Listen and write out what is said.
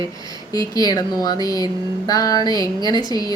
ഇരിക്കുകയാണെന്നു. അത് എന്താണ്, എങ്ങനെ ചെയ്യും?